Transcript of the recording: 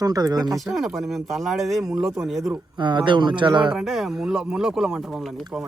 ఉంటుంది కదా మీకు? కష్టమైన పని. మేము తల్లాడేది ముళ్ళతో ఎదురు. అదే ఉన్నది చాలా. అంటే ముళ్ళ కులం అంటారు మమ్మల్ని ఎక్కువ.